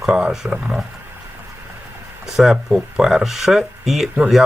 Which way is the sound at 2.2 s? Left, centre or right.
Centre.